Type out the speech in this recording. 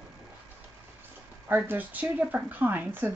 There's two different kinds. So